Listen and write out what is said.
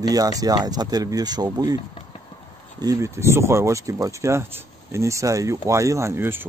Дияс яхьа цхьатера безаш буй. И бити сухой важа кибарчиг яц. И ниса юкъа вайийла хьайн оьшучу.